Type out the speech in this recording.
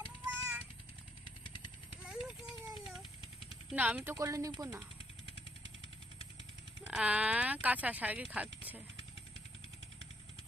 না, আমি তো করলে নিব না। কাঁচা শাকই খাচ্ছে।